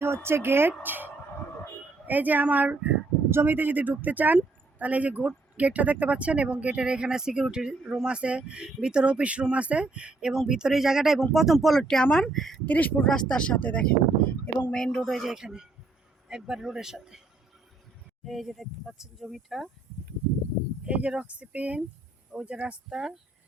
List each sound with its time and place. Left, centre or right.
0.0 s speech: right
3.2 s speech: right; by 8.0 s centre
8.0 s speech: centre
12.6 s speech: left
13.1 s speech: centre; by 14.7 s left
14.7 s speech: centre
15.3 s speech: centre
18.3 s speech: centre
20.8 s speech: centre
22.9 s speech: centre